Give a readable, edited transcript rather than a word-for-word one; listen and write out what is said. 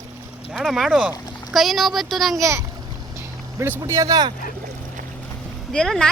ಬೇಡ, ಮಾಡು. ಕೈ ನೋವು ಬಂತು ನಂಗೆ. ಬೀಳಿಸ್ಬಿಟ್ಟಿಯದ. ಇದೆಲ್ಲ.